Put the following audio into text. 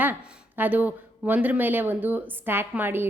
ಅದು ಒಂದ್ರ ಮೇಲೆ ಒಂದು ಸ್ಟ್ಯಾಕ್ ಮಾಡಿ.